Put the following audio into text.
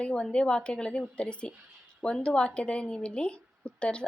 ಒಂದೇ ವಾಕ್ಯಗಳಲ್ಲಿ ಉತ್ತರಿಸಿ. ಒಂದು ವಾಕ್ಯದಲ್ಲಿ ನೀವಿಲ್ಲಿ ಉತ್ತರ.